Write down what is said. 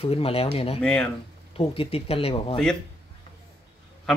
ฟื้นมาแล้วเนี่ยนะ แม่น ถูกติดๆ กันเลยบ่พ่อ ติด คัน